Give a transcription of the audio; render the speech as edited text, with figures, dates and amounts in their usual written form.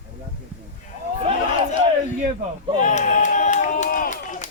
Ale zjebał.